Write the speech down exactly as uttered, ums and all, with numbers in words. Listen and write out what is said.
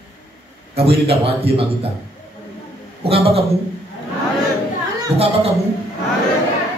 Kabwiri ndabwatie maguta. Ukamba kamu? Ukamba kamu?